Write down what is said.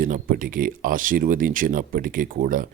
ఆశీర్వదించినప్పటికీ కూడా.